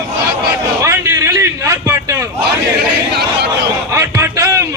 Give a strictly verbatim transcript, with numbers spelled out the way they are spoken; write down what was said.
பாண்டியர்களின் ஆர்ப்பாட்டம், ஆர்ப்பாட்டம்.